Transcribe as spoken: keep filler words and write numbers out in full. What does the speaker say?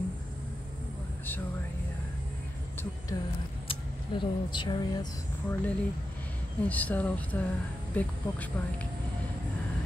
So I uh, took the little chariot for Lily instead of the big box bike. Uh,